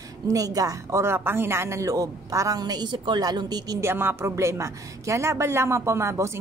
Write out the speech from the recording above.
Nega or panghinaan ng loob. Parang naisip ko lalong titindi ang mga problema. Kaya laban lamang po mga bossing.